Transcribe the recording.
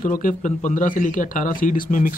तरह के 15 से लेकर 18 सीड इसमें मिक्स।